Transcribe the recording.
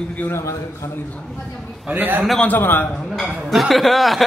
क्योंकि उन्हें हमारा खाना नहीं पसंद। हमने कौन सा बनाया? हमने कौन सा बनाया?